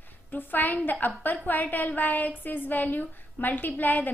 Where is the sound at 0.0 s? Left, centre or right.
Left.